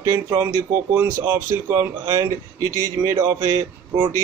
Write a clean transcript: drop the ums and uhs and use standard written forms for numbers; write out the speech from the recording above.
Obtained from the cocoons of silkworm and it is made of a protein.